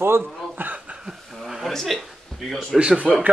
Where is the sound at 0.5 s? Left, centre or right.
Right.